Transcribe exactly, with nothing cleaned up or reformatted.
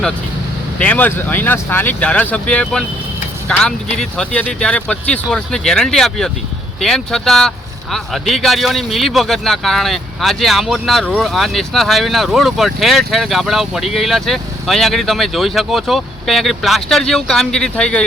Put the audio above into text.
નથી. તેમજ અહીંના સ્થાનિક ધારાસભ્યએ પણ કામગીરી થતી હતી ત્યારે પચીસ વર્ષની ગેરંટી આપી હતી, તેમ છતાં આ અધિકારીઓની મિલીભગતના કારણે આજે આમોદના રોડ, આ નેશનલ હાઈવેના રોડ ઉપર ઠેર ઠેર ગાબડાઓ પડી ગયેલા છે. અહીંયા આગળ તમે જોઈ શકો છો કે અહીંયા આગળ પ્લાસ્ટર જેવું કામગીરી થઈ ગઈ.